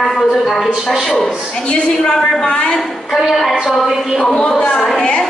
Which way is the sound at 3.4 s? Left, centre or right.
Centre.